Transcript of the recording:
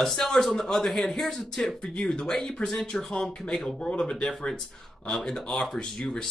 Sellers, on the other hand, here's a tip for you. The way you present your home can make a world of a difference in the offers you receive.